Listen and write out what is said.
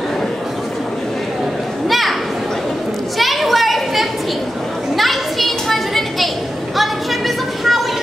Now, January 15th, 1908, on the campus of Howard